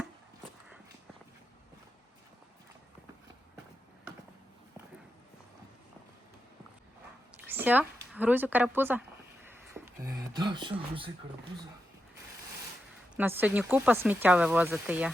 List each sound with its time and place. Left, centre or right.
7.3 s speech: centre
9.7 s a sound: centre
13.1 s speech: centre